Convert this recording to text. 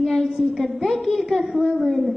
Тільки декілька хвилин.